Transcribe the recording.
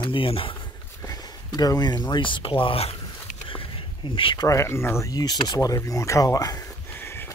And then go in and resupply in Stratton or Eustis, whatever you want to call it.